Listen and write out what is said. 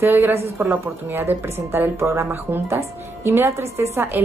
Te doy gracias por la oportunidad de presentar el programa juntas y me da tristeza el